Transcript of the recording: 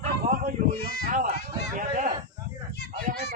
เจ้าของก็อยู่รองเท้าอ่ะไม่เปลี่ยนเด้อ เขายังไม่